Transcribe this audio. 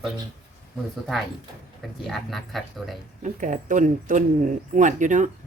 เบิ่งมือสุดท้ายอีกเพิ่นสิอัดหนักคักตัวใด มันก็ต้นงวดอยู่เนาะ